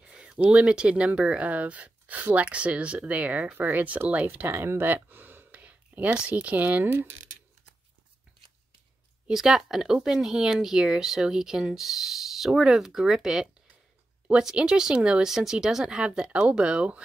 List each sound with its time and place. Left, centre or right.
0.0 s speech: centre; by 7.2 s right
9.3 s speech: centre